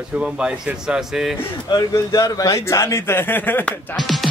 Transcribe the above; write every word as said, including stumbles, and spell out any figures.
शुभम भाई सिरसा से और गुलजार भाई भाई चानित है।